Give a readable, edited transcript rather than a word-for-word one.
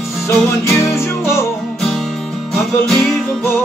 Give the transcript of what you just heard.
So unusual, unbelievable.